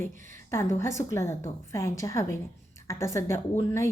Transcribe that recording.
तांदूळ हा सुकला जातो फॅनच्या हवेने. आता सध्या ऊन नाही.